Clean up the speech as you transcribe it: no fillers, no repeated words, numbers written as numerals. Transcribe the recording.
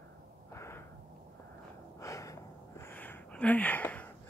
Okay.